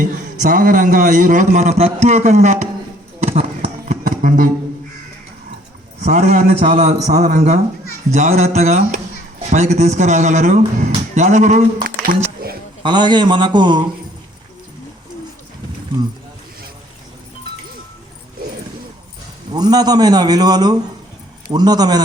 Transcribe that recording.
సాధారణంగా ఈరోజు మనం ప్రత్యేకంగా ఉంది. సార్ గారిని చాలా సాధారణంగా జాగ్రత్తగా పైకి తీసుకురాగలరు. యాదగిరి కొంచెం. అలాగే మనకు ఉన్నతమైన విలువలు, ఉన్నతమైన.